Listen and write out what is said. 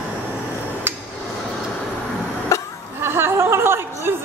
I don't want to like lose.